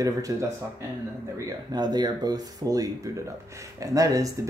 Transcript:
Get over to the desktop, and then there we go. Now they are both fully booted up. And that is the